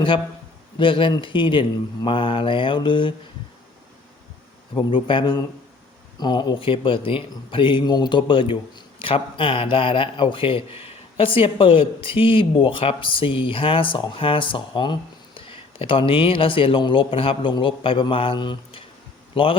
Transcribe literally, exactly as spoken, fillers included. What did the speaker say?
ครับ เลือกเล่นที่เด่นมาแล้วหรือ ผมดูแป๊บนึง อ๋อโอเคเปิดนี้พอดีงงตัวเปิดอยู่ครับ อ่าได้แล้วโอเค รัสเซียเปิดที่บวกครับ สี่ ห้า สอง ห้า สอง แต่ตอนนี้รัสเซียลงลบนะครับ ลงลบไปประมาณ ร้อย